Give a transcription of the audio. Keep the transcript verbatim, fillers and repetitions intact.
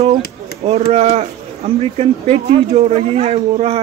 और अमेरिकन पेटी जो रही है वो रहा।